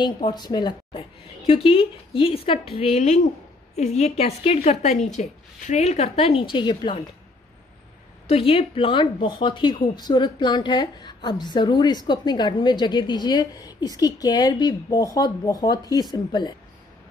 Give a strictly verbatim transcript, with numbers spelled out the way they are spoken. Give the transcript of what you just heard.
Pots में लगता है, क्योंकि ये इसका ट्रेलिंग, ये कैस्केड करता है नीचे, ट्रेल करता है नीचे ये प्लांट। तो ये प्लांट बहुत ही खूबसूरत प्लांट है, आप ज़रूर इसको अपने गार्डन में जगह दीजिए। इसकी केयर भी बहुत बहुत ही सिंपल है।